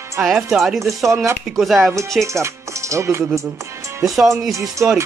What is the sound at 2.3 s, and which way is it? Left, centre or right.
Music, right.